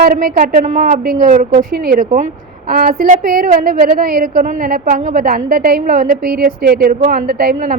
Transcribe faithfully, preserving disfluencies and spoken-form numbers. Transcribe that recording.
எல்லாருமே கட்டணுமா அப்படிங்கிற ஒரு கொஷின் இருக்கும். சில பேர் வந்து விரதம் இருக்கணும்னு நினைப்பாங்க. பட் அந்த டைமில் வந்து பீரியட்ஸ் டேட் இருக்கும். அந்த டைமில் நம்ம.